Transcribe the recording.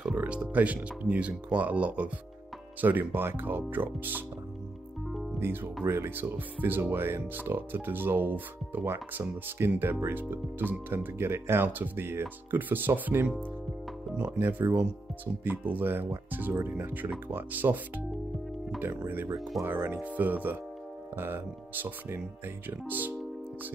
Colour is the patient has been using quite a lot of sodium bicarb drops. These will really sort of fizz away and start to dissolve the wax and the skin debris, but doesn't tend to get it out of the ears. Good for softening, but not in everyone. Some people, their wax is already naturally quite soft. You don't really require any further softening agents. You see